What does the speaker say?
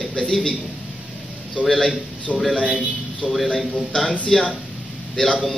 Específico sobre la importancia de la comunidad.